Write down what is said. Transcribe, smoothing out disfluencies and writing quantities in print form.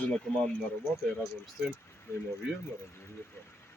Командна робота і разом з цим неймовірно розумні тварини.